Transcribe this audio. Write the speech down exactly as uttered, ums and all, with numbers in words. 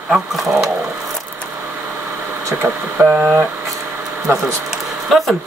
Alcohol. Check out the back. Nothing's nothing.